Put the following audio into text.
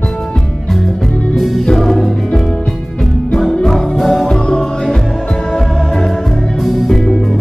Mwen pa fè anyen.